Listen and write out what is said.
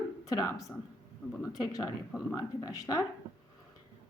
Trabzan. Bunu tekrar yapalım arkadaşlar.